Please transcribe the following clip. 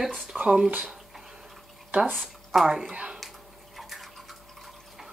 Jetzt kommt das Ei.